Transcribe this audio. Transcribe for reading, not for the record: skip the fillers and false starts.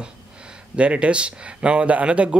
There it is. Now the another good